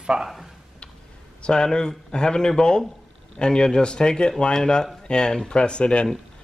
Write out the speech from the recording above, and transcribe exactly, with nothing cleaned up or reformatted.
Five. So I have a new bulb, and you'll just take it, line it up, and press it in.